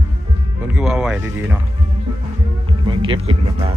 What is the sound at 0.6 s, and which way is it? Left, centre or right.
Music, centre.